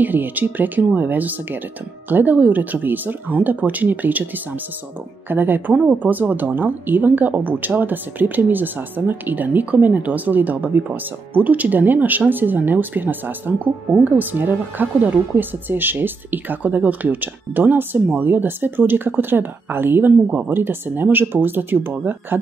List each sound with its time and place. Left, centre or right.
0.0 s a woman's voice: right
5.3 s a woman's voice: right